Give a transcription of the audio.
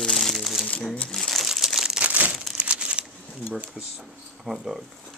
You guys can see me. Breakfast hot dog.